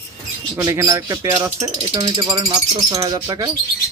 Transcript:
এখন এখানে আরেকটা পেয়ার আছে, এটাও নিতে পারেন মাত্র 6000 টাকা।